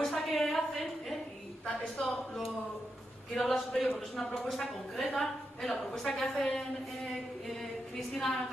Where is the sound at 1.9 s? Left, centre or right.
Left.